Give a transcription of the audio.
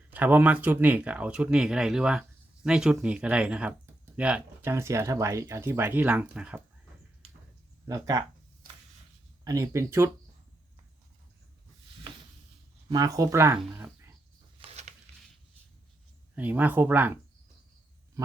ถ้าว่ามักชุดนี้ก็เอาชุดนี้ก็ได้หรือว่าในชุดนี้ก็ได้นะครับเดี๋ยวจังเสียอธิบายที่หลังนะครับ แล้วก็ อันนี้เป็นชุด มาครบล่างนะครับ อันนี้มาครบล่าง